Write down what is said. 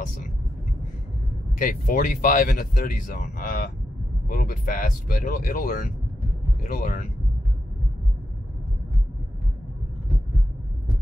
Awesome. Okay, 45 in a 30 zone. A little bit fast, but it'll learn. It'll learn.